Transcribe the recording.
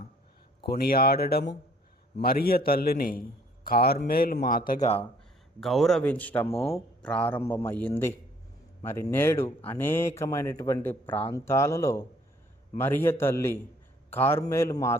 కొనియాడడము, మరియ తల్లిని కార్మేల్ మాతగా గౌరవించటము ప్రారంభమయ్యింది. మరి నేడు అనేకమైనటువంటి ప్రాంతాలలో మరియ తల్లి కార్మేల్ మాత.